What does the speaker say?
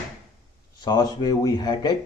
Sauce way we had it.